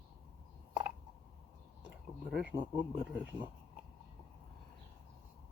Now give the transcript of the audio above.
Так, обережно, обережно.